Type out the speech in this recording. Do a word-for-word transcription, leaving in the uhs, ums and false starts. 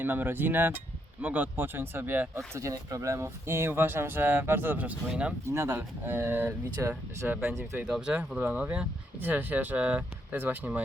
Mam rodzinę, mogę odpocząć sobie od codziennych problemów i uważam, że bardzo dobrze wspominam i nadal e, liczę, że będzie mi tutaj dobrze w Odolanowie i cieszę się, że to jest właśnie moje.